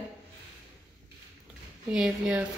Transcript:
We have here.